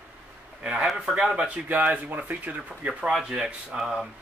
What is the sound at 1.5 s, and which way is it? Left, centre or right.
Speech, right.